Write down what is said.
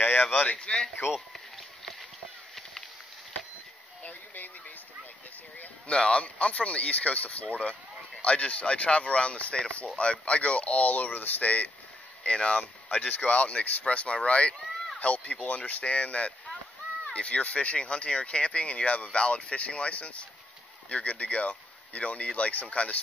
Yeah, buddy. Thanks, man. Cool. Now, are you mainly based in like this area? No, I'm from the east coast of Florida. Okay. I travel around the state of Florida. I go all over the state, and I just go out and express my right, help people understand that if you're fishing, hunting, or camping and you have a valid fishing license, you're good to go. You don't need like some kind of